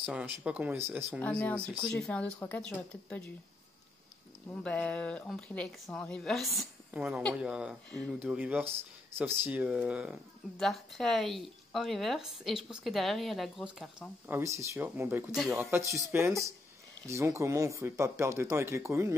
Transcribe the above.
Je sais pas comment elles sont mises. Ah merde, du coup j'ai fait 1, 2, 3, 4, j'aurais peut-être pas dû. Bon bah, Embrylex en reverse. Ouais, normalement il y a une ou deux reverse, sauf si. Darkrai en reverse, et je pense que derrière il y a la grosse carte. Hein. Ah oui, c'est sûr. Bon bah écoutez, il n'y aura pas de suspense. Disons comment vous ne pouvez pas perdre de temps avec les communes.